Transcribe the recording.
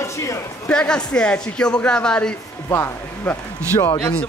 Pega 7 que eu vou gravar e... Vai, vai. Joga, Ninho.